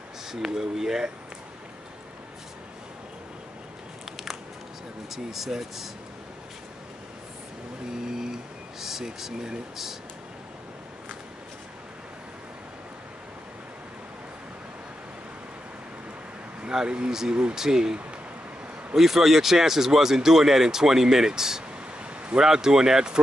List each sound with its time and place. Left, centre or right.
0.3 s speech: centre
5.1 s speech: centre
8.1 s speech: centre
16.6 s speech: right
18.9 s speech: centre